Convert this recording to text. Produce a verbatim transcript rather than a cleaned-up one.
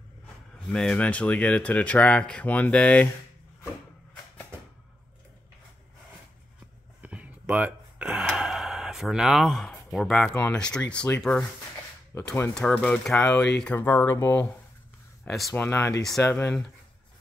May eventually get it to the track one day. But for now, we're back on the street sleeper, the twin turbo Coyote convertible S one ninety-seven.